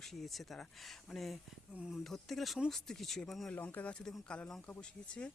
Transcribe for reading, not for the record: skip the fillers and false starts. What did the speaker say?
বসিয়েছে তারা, মানে ধরতে গেলে সমস্ত কিছু। এবং লঙ্কা গাছে দেখুন কালো লঙ্কা বসিয়েছে।